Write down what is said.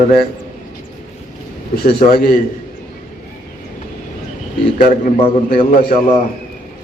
ವಿಶೇಷವಾಗಿ ಈ ಕಾರ್ಯಕ್ರಮ ಭಾಗವಹಿಸಿದ ಎಲ್ಲ ಶಾಲಾ.